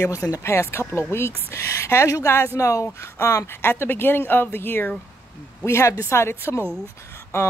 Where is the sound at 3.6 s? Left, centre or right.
Left.